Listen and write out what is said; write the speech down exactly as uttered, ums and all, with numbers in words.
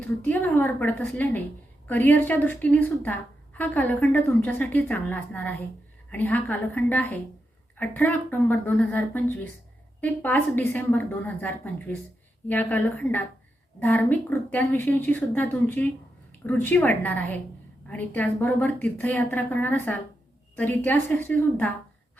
तृतीय भावावर पडत असल्याने करिअरच्या दृष्टीने सुद्धा हा कालखंड तुमच्यासाठी चांगला असणार आहे. आणि हा कालखंड आहे अठरा ऑक्टोंबर दोन हजार पंचवीस ते पाच डिसेंबर दोन हजार पंचवीस. या कालखंडात धार्मिक कृत्यांविषयीची सुद्धा तुमची रुची वाढणार आहे आणि त्याचबरोबर तीर्थयात्रा करणार असाल तरी त्यासाठी सुद्धा.